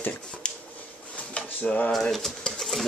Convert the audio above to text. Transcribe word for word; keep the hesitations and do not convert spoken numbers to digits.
Side.